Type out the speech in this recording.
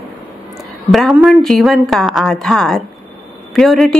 ब्राह्मण जीवन का आधार प्योरिटी।